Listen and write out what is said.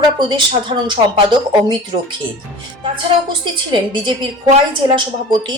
প্রদেশ সাধারণ সম্পাদক অমিত রক্ষিত। তাছাড়া উপস্থিত ছিলেন বিজেপির খোয়াই জেলা সভাপতি।